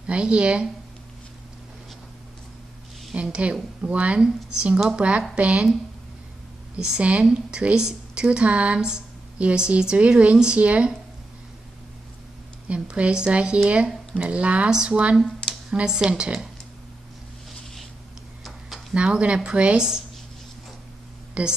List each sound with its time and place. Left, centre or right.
0.0 s speech: right
3.2 s speech: right
6.8 s speech: right
12.6 s speech: right
14.7 s speech: centre
18.4 s tick-tock: centre
18.9 s speech: right
21.4 s speech: right